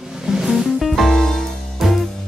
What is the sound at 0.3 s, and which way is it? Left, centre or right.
Music, centre.